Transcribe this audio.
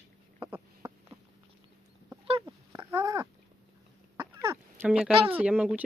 А мне кажется, я могу.